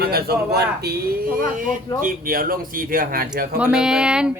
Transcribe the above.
มันก็สมควรตี คลิปเดียวลงสี่เทื่อห้าเทื่อเขา บ่แม่น